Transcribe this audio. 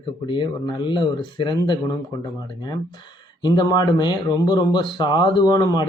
இருக்கக்கூடிய ஒரு நல்ல ஒரு சிறந்த குணம் கொண்ட மாடுங்க. இந்த மாடுமே ரொம்ப ரொம்ப சாதுவான மாடு.